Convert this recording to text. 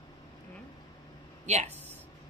Yes.